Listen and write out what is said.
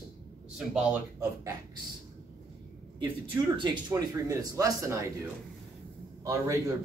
Symbolic of X. If the tutor takes 23 minutes less than I do on a regular